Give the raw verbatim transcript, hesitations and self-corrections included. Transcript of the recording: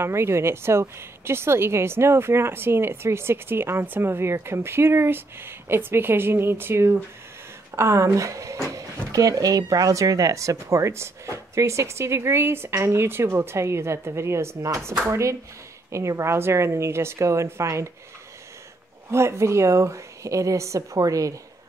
I'm redoing it. So just to let you guys know, if you're not seeing it three sixty on some of your computers, it's because you need to um, get a browser that supports three sixty degrees, and YouTube will tell you that the video is not supported in your browser, and then you just go and find what video it is supported.